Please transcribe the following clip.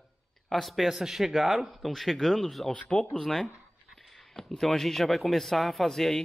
As peças chegaram, estão chegando aos poucos, né? Então a gente já vai começar a fazer aí.